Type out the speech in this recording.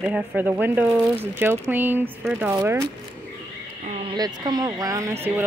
They have for the windows, gel cleans for $1. Let's come around and see what